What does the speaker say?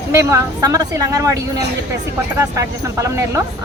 మేము సమరశీల అంగన్వాడీ యూనియన్ అని చెప్పేసి కొత్తగా స్టార్ట్ చేసిన పలమనేరులో.